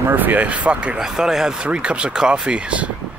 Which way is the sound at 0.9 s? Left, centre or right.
Centre.